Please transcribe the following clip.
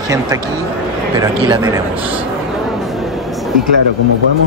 Gente aquí, pero aquí la tenemos. Y claro, como podemos